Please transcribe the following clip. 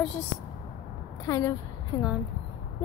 Was just kind of, hang on.